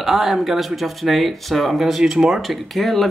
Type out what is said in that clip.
I am gonna switch off tonight, so I'm gonna see you tomorrow. Take good care. Love.